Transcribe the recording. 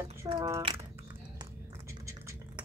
Drop.